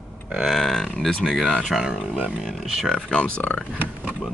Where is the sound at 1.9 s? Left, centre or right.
Centre.